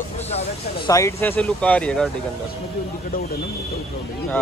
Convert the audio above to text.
Side से ऐसे look आ रही है गाड़ी के अंदर।